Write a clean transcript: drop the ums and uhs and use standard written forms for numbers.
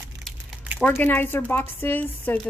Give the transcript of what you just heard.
Organizer boxes so